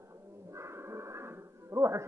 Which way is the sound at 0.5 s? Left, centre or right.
Right.